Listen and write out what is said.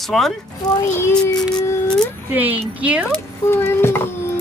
One. For you. Thank you. For me.